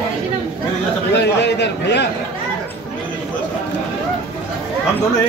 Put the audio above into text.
इधर इधर इधर भैया, हम दोनों।